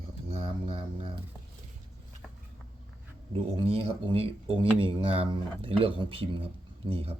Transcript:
งามงามงาม ดูองค์นี้ครับ องค์นี้นี่งามในเรื่องของพิมพ์ครับ นี่ครับ